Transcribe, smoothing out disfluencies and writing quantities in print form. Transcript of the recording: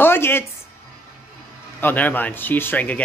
Targets! Oh, never mind. She shrank again.